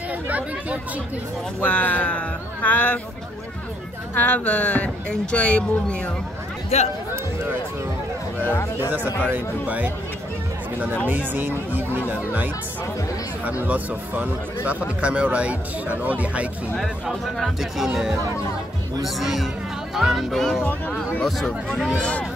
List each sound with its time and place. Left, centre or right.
0.3 s speech: right
1.6 s speech: left
4.1 s speech: left
8.5 s speech: left
9.3 s speech: right
11.1 s speech: right
13.5 s speech: right
16.7 s speech: centre